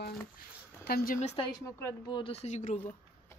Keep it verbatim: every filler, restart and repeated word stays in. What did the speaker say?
Tam, gdzie my staliśmy, akurat było dosyć grubo.